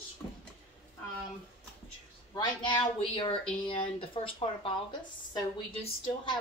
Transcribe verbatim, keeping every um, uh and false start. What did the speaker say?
Um, right now we are in the first part of August, so we do still have